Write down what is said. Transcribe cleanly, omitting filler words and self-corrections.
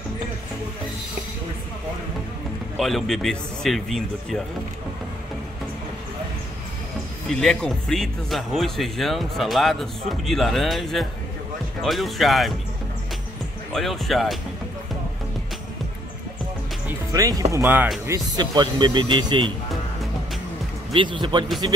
Olha o bebê se servindo aqui, ó. Filé com fritas, arroz, feijão, salada, suco de laranja. Olha o charme. Olha o charme. De frente pro mar. Vê se você pode com um bebê desse aí. Vê se você pode com esse